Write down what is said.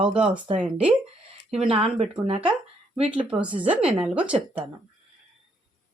వస్తాయండి. ఇవి నానబెట్టుకున్నాక వీటి ప్రొసీజర్ నేను ఎలాగో చెప్తాను.